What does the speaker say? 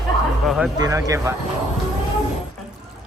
बहुत दिनों के बाद।